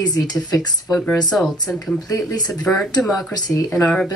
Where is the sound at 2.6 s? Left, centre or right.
Centre.